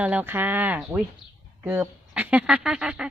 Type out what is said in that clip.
แล้วค่ะ อุ้ย เกือบ